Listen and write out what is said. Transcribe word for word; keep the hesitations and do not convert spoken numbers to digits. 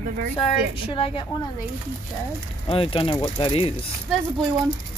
They're very thin. So, should I get one of these instead? I don't know what that is. There's a blue one.